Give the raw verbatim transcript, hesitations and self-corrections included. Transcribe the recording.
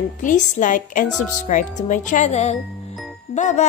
Please like and subscribe to my channel. Bye-bye!